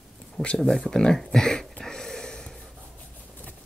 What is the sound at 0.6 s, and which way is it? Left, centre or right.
Speech, centre.